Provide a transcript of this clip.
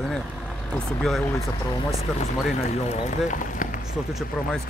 Tu su bile ulica Prvomajska, Ruzmarina i ovo ovde. Što se tiče Prvomajske